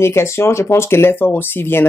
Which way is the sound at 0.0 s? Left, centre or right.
Left.